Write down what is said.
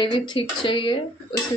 Gravy thick चाहिए उस।